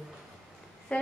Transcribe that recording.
Sir.